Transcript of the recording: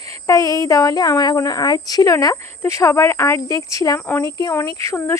তাই এই দেওয়ালে আমার কোনো আর্ট ছিল না। তো সবার আর্ট দেখছিলাম, অনেকে অনেক সুন্দর।